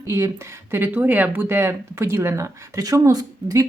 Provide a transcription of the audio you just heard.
І територія буде поділена. Причому дві